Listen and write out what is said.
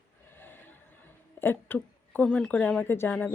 একটু কমেন্ট করে আমাকে জানাবে।